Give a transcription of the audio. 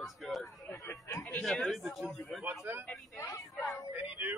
It's good. I can't believe that you went. What's that? Any news? Any news?